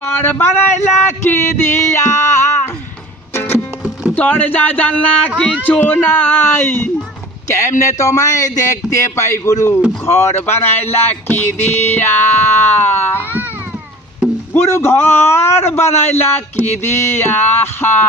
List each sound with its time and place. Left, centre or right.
0.0 s speech: left
3.3 s music: left
4.2 s speech: left
7.5 s speech: left
14.7 s speech: left